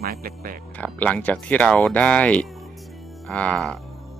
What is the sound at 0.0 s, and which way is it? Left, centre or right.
Speech, right.